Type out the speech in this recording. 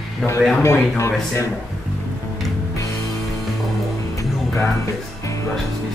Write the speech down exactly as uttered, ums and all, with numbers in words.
Nos veamos y nos besemos como nunca antes lo hayas visto.